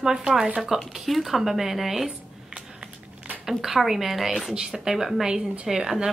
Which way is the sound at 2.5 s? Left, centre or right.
Right.